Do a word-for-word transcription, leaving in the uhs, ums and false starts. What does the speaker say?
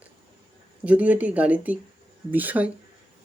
যদিও এটি গাণিতিক বিষয়।